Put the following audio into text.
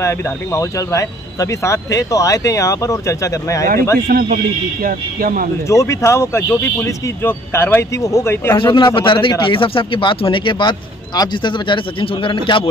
है, अभी धार्मिक माहौल चल रहा है, सभी साथ थे तो आए थे यहाँ पर और चर्चा करने आए थे। बस किसने पकड़ी थी, क्या क्या मामला? जो भी था वो जो भी पुलिस की जो कार्रवाई थी वो हो गई थी। हर्षवर्धन, आप बता रहे थे कि टीआई साहब की बात होने के बाद आप जिस तरह से बता रहे सचिन सोनकर ने क्या बोला?